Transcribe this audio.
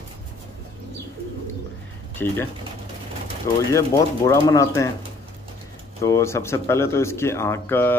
ठीक है, तो ये बहुत बुरा मनाते हैं। तो सबसे पहले तो इसकी आँख का।